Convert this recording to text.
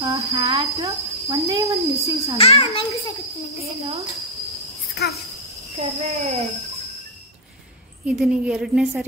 Hat, ಒಂದೇ ಒಂದು missing ಸಾನ. ಏನು? ಕರೆಕ್ಟ್. ಇದನ್ನೀಗ ಎರಡನೇ ಸಾರಿ.